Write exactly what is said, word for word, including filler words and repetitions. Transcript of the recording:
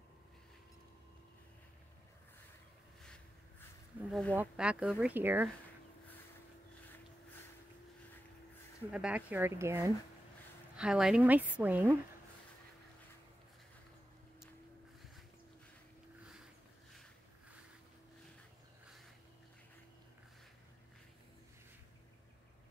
We'll walk back over here to my backyard again, highlighting my swing.